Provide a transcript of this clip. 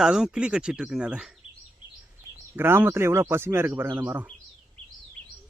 அதுவும் கிளி கடிச்சிட்டு இருக்குங்க. அதை கிராமத்தில் எவ்வளோ பசுமையாக இருக்குது பாருங்கள் அந்த மரம்.